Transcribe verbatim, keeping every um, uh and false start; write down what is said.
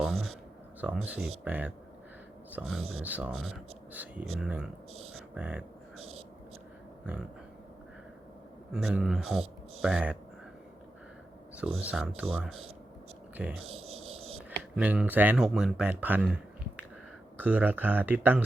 อง สองสี่แปด สองหนึ่งเป็นสองสี่เป็นหนึ่งแปด หนึ่ง หนึ่งหกแปด ศูนย์สามตัว โอเค หนึ่งแสนหกหมื่นแปดพัน คือราคาที่ตั้ง